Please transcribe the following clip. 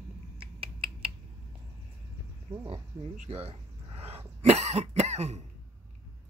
Oh, look at this guy.